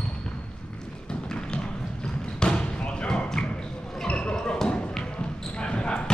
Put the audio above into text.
好球！